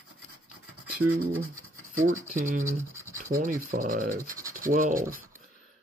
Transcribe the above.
2, 14, 25, 12.